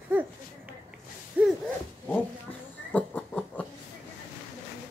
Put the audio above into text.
This is what it looks like. Oh.